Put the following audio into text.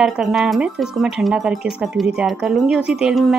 तैयार करना है हमें, तो इसको मैं ठंडा करके इसका प्यूरी तैयार कर लूँगी। उसी तेल में मैं